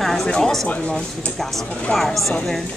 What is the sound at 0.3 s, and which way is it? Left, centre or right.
Speech, centre.